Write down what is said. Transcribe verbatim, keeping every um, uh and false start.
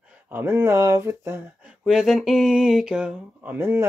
I'm in love with the, with an ego. I'm in love.